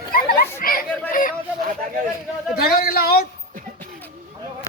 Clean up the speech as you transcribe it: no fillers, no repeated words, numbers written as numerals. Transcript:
দাগের গেলে আউট।